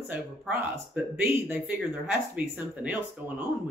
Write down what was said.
It's overpriced, but B, they figure there has to be something else going on.